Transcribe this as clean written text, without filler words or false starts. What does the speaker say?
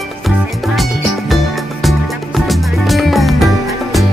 Send money. Tapos pagkatapos ng money, ano.